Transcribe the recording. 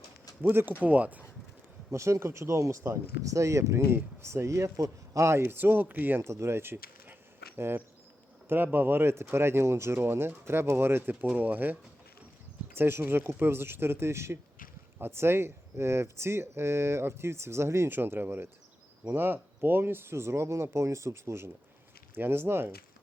Буде купувати. Машинка в чудовому стані. Все є при ній, все є. А, і в цього клієнта, до речі, треба варити передні лонжерони, треба варити пороги. Цей, що вже купив за 4 тисячі. А цей, в цій автівці взагалі нічого не треба варити. Вона повністю зроблена, повністю обслужена. Я не знаю.